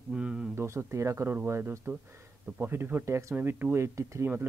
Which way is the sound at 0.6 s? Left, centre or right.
Right.